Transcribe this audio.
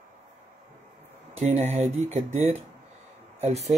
كاينه هادي كدير.